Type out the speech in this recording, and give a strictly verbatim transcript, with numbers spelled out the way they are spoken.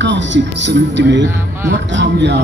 เก้าสิบเซนติเมตรวัดความยาว